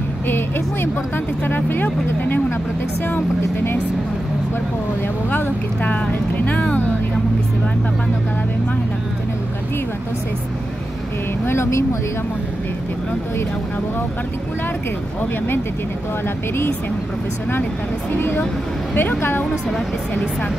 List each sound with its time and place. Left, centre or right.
0.3 s speech: left
5.3 s speech: left
11.4 s speech: left
18.1 s a woman's voice: left